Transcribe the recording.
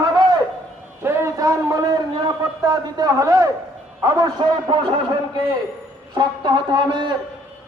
হবে। সেই জানমালের নিরাপত্তা দিতে হলে অবশ্যই প্রশাসনকে শক্ত হতে হবে।